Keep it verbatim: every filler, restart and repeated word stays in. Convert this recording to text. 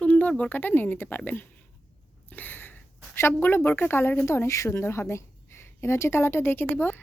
সুন্দর বোরকাটা নিয়ে নিতে পারবেন। সবগুলো বোরকার কালার কিন্তু অনেক সুন্দর হবে। এবার যে কালারটা দেখে দিব।